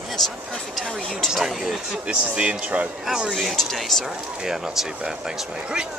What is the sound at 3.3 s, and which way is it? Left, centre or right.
Speech, centre.